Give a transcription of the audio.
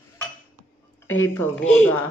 Apple bu da.